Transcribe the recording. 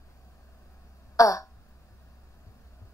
A.